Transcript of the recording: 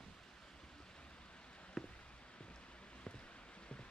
(no speech)